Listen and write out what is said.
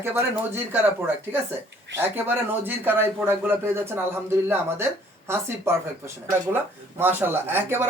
একেবারে নজির কারা প্রোডাক্ট, ঠিক আছে? একেবারে নজির কারা এই প্রোডাক্টগুলো পেয়ে যাচ্ছেন আলহামদুলিল্লাহ আমাদের হাসিব পারফেক্ট ফ্যাশন। প্রোডাক্টগুলো মাশাআল্লাহ একেবারে।